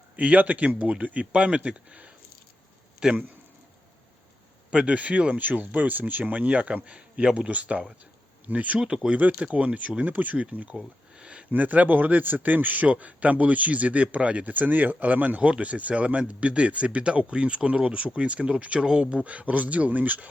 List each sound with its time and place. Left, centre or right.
0.2 s speech: right
3.0 s speech: centre
4.7 s a man's voice: right
10.1 s speech: right
11.2 s a sound: right
11.5 s speech: right
12.9 s speech: right
14.5 s speech: right